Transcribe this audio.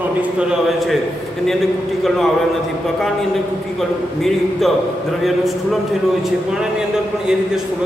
અધિસ્તર આવે છે, એની અંદર કુટિકલનું આવરણ નથી. પ્રકારની અંદર કુટિકલ મીણયુક્ત દ્રવ્યનું સ્થૂલન થયેલું હોય છે. પર્ણની અંદર પણ એ રીતે સ્થૂલન.